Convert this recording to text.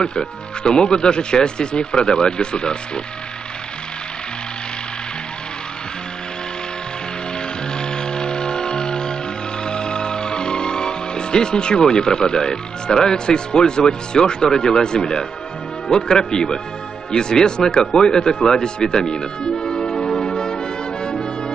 Что могут даже часть из них продавать государству. Здесь ничего не пропадает, стараются использовать все, что родила земля. Вот крапива. Известно, какой это кладезь витаминов.